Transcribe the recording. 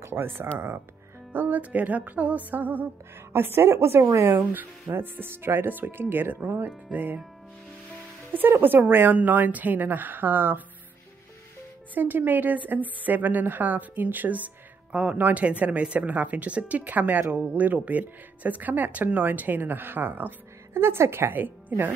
Close up. Well, let's get her close up. I said it was around, that's the straightest we can get it right there. I said it was around 19 and a half centimeters and 7.5 inches. Oh, 19 centimeters, 7.5 inches. It did come out a little bit. So it's come out to 19 and a half. And that's okay, you know.